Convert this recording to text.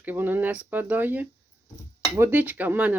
Воно не спадає. Водичка в мене.